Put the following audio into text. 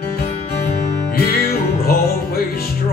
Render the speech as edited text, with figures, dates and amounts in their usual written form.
You were always strong.